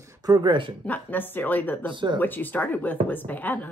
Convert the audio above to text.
Progression. Not necessarily that what you started with was bad.